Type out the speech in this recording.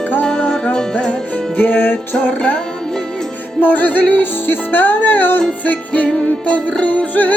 Kolorowe wieczorami, może z liści spadających im powróży.